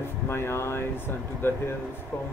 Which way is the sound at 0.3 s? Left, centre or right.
Left.